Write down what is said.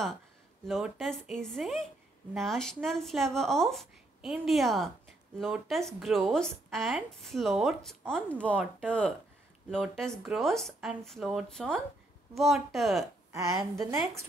Lotus is a national flower of India. Lotus grows and floats on water. Lotus grows and floats on water. And the next